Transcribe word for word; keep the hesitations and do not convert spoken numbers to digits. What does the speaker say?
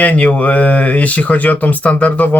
Zmienił, e, jeśli chodzi o tą standardową.